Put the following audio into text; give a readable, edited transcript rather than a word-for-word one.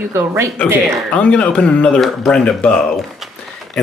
You go right there. I'm going to open another Brenda Bow. And